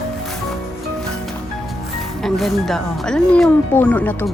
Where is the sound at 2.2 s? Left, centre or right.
Centre.